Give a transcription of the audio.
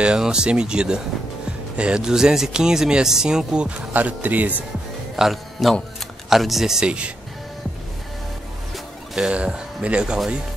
Eu não sei medida. É 215, 65, aro 13. Aro, não, aro 16. É bem legal aí.